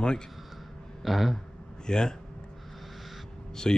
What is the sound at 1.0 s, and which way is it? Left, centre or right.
Speech, centre.